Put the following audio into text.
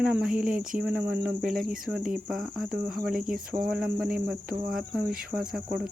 ಮಹಿಳೆಯ ಜೀವನವನ್ನು ಬೆಳಗಿಸುವ ದೀಪ. ಅದು ಅವಳಿಗೆ ಸ್ವಾವಲಂಬನೆ ಮತ್ತು ಆತ್ಮವಿಶ್ವಾಸ ಕೊಡುತ್ತದೆ.